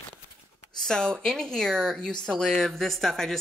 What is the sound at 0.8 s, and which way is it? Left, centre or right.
A woman's voice, centre.